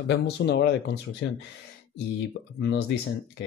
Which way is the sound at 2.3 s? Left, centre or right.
Left.